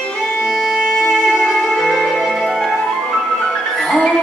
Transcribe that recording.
(no speech)